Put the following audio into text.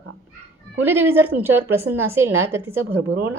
कुलदेवी जर तुमच्यावर प्रसन्न असेल ना, तर तिचा भरभरून.